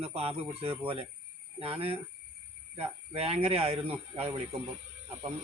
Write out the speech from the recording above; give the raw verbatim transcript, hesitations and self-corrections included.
പാമ്പ് പിടിച്ചതുപോലെ ഞാൻ വേങ്ങരയായിരുന്നു ഇയാൾ വിളിക്കുമ്പം. അപ്പം.